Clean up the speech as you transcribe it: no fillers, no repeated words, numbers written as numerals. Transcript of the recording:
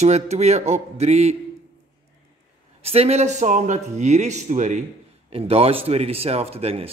So 2 op 3. Stem julle saam dat hierdie storie en daai storie dieselfde ding is?